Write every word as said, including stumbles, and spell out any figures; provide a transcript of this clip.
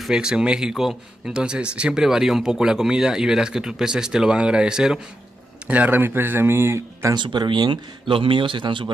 Fex en México. Entonces siempre varía un poco la comida y verás que tus peces te lo van a agradecer. La verdad, mis peces de mí están súper bien, los míos están súper